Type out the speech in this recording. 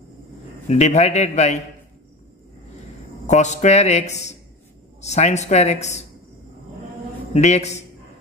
Divided by cos square x sine square x dx.